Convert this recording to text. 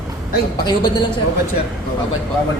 Ay, Pakihubad na lang, sir. Hubad, sir. Hubad po. Bawal.